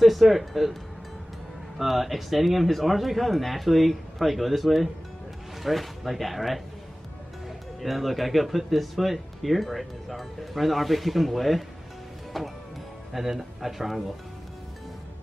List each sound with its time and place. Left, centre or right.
0.0 s speech: centre
1.8 s speech: centre